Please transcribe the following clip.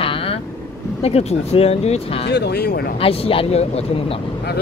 那个主持人就去查。听得懂英文哦？ ICRT 我听不懂。